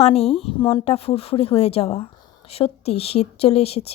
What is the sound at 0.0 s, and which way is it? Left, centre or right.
Speech, left.